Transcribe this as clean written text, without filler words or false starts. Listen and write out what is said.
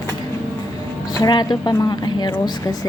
Sarado pa mga ka-heroes kasi.